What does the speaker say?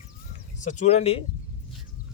So చూడండి.